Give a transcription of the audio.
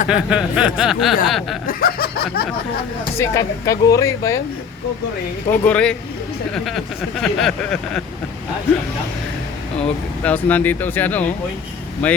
Si Kuya. Si Kaguri ba yun? Kogore. Kogore. Oh, tapos nandito si ano, may